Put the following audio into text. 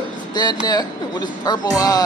Standing there with his purple eyes.